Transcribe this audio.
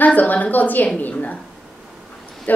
那怎么能够见明呢？对。